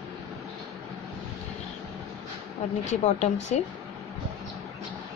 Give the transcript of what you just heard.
और नीचे बॉटम से।